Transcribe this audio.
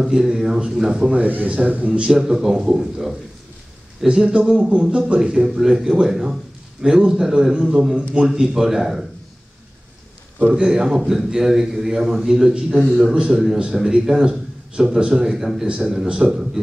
Tiene, digamos, una forma de pensar un cierto conjunto. El cierto conjunto, por ejemplo, es que, bueno, me gusta lo del mundo multipolar, porque, digamos, plantea de que, digamos, ni los chinos, ni los rusos, ni los americanos son personas que están pensando en nosotros.